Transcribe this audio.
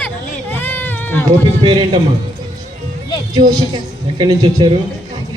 ఈ గోపిక పేరేంటమ్మా? జోషిక. ఎక్కడి నుంచి వచ్చారు?